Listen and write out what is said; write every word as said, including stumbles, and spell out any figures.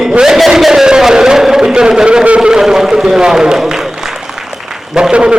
ఏకైక దేవాలయం ఇక్కడ జరగబోతున్నటువంటి దేవాలయం. మొట్టమొదటి.